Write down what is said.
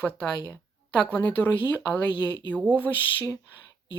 Хватає. Так, вони дорогі, але є і овочі, і